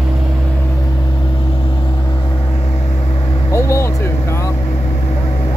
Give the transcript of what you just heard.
Hold on to it, Kyle.